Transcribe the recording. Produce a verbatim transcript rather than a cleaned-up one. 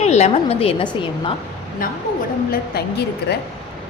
lemon வந்து என்ன செய்யும்னா, நம்ம உடம்புல தங்கியிருக்கிற